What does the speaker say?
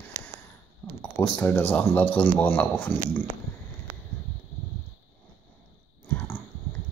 Ein Großteil der Sachen da drin waren aber von ihm. Ja.